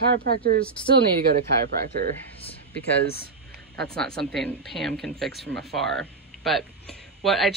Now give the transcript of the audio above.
Chiropractors still need to go to chiropractors because that's not something Pam can fix from afar. But what I